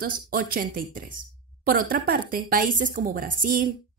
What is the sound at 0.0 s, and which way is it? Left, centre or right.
A woman's voice, right.